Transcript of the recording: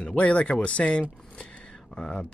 In the way, like I was saying,